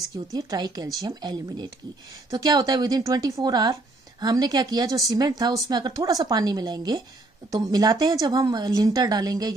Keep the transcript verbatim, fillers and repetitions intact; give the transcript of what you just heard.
की होती है? Try calcium aluminate की। तो क्या होता है, with in twenty four hour हमने क्या किया, जो सीमेंट था उसमें अगर थोड़ा सा पानी मिलाएंगे, तो मिलाते हैं जब हम लिंटर डालेंगे।